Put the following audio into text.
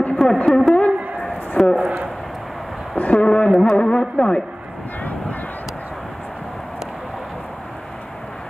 40.21 for Sula and the Hollywood Knight.